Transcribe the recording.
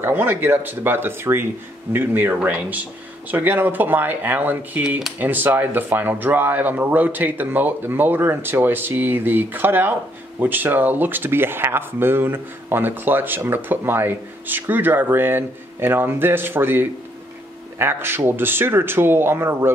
I want to get up to about the 3 Newton meter range. So again, I'm gonna put my Allen key inside the final drive. I'm gonna rotate the motor until I see the cutout, which looks to be a half moon on the clutch. I'm gonna put my screwdriver in, and on this, for the actual Desoutter tool, I'm gonna